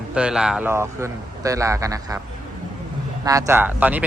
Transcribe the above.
เตยลารอขึ้นเตยลากันนะครับ น่าจะตอนนี้เป็น